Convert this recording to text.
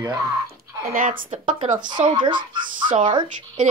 And that's the Bucket of Soldiers, Sarge. And